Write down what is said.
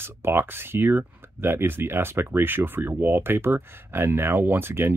Box here, that is the aspect ratio for your wallpaper. And now, once again,